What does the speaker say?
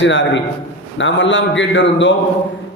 பேசினார்கள். நாமெல்லாம் கேட்டிருந்தோம்.